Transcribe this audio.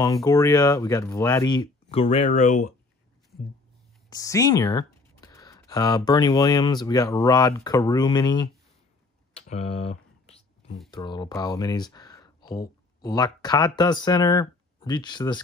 Longoria. We got Vladdy Guerrero Sr. Bernie Williams. We got Rod Carew mini. Throw a little pile of minis. Lacata Center. Reach to the